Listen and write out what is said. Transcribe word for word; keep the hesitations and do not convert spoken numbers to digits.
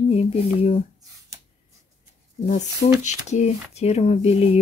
Белье, носочки, термобелье.